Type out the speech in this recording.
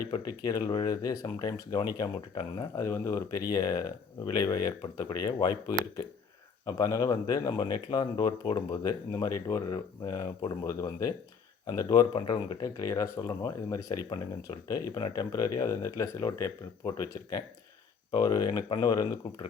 அடிபட்டு கீறல் விழுது சம்டைம்ஸ் கவனிக்காமல் விட்டுட்டாங்கன்னா அது வந்து ஒரு பெரிய விளைவை ஏற்படுத்தக்கூடிய வாய்ப்பு இருக்குது. அப்போ அதனால் வந்து நம்ம நெட்லான் டோர் போடும்போது, இந்த மாதிரி டோர் போடும்போது வந்து அந்த டோர் பண்ணுறவங்ககிட்ட கிளியராக சொல்லணும், இது மாதிரி சரி பண்ணுங்கன்னு சொல்லிட்டு. இப்போ நான் டெம்பரரியாக அது அந்த இடத்துல செலோ டேப் போட்டு வச்சுருக்கேன். இப்போ அவர் எனக்கு பண்ணவர் வந்து கூப்பிட்ருக்காரு.